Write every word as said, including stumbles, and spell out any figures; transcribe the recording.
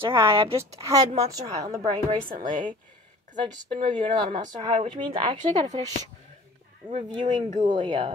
High. I've just had Monster High on the brain recently because I've just been reviewing a lot of Monster High, which means I actually gotta finish reviewing Ghoulia.